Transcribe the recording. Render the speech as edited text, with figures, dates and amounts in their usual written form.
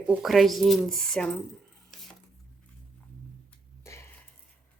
Українцям.